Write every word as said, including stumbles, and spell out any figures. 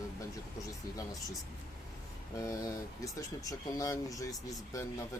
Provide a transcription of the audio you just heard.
Będzie to korzystnie dla nas wszystkich. Jesteśmy przekonani, że jest niezbędna.